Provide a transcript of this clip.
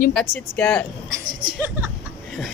That's it, guys.